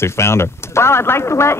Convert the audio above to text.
They found her. Well, I'd like to let